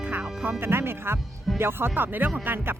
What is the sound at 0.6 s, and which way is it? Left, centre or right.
Speech, right.